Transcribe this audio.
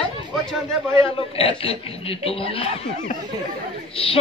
ओ छंदे भाई आलो। एक एक देतो भला।